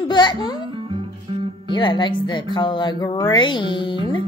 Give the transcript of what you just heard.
Button. Eli likes the color green.